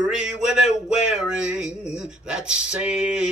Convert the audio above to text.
When they're wearing that same.